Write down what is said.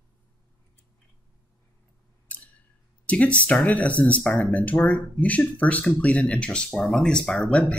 To get started as an Aspira mentor, you should first complete an interest form on the Aspira webpage.